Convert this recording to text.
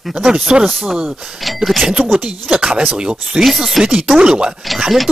难道你说的是那个全中国第一的卡牌手游，随时随地都能玩，还能